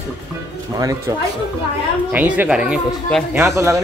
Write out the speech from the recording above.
मानिक चौक से यहीं से करेंगे कुछ तो, यहाँ तो लगने।